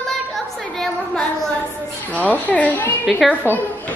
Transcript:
Like upside down with my glasses. Okay, be careful.